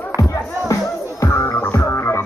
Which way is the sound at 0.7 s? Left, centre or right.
Left.